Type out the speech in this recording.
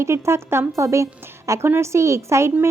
থাকতাম, তবে এখন আর সেই এক্সাইটমেন্ট।